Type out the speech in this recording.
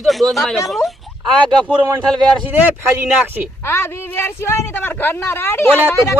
તો ડોઝ માર્યો. આ ગફુર મંઠલ વેરસી દે ફેજી નાખશી. આ વી વેરસી હોય ને તમારા ઘરના રાડી. બોલે તું.